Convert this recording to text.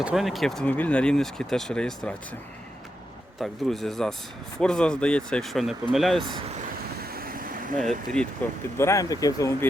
Електроніки, автомобіль на Рівненській теж реєстрації. Так, друзі, ЗАЗ Форза, здається, якщо не помиляюсь. Ми рідко підбираємо такі автомобілі.